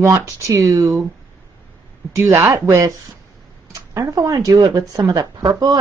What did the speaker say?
Want to do that with, I don't know if I want to do it with some of the purple.